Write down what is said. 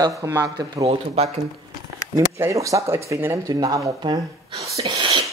Zelfgemaakte brood gebakken. Nu moet je hier nog zakken uitvinden, hè, met uw naam op, hè. Zeg.